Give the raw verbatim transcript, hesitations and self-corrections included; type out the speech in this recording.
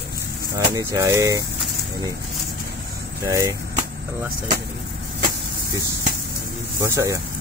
Nah, ini jahe, ini jahe. Kelas saya ini. Bis bosok ya.